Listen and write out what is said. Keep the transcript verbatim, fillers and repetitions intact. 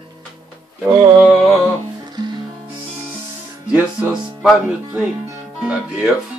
О, где памятный напев.